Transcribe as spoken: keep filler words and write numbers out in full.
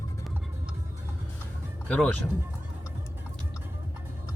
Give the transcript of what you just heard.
Короче.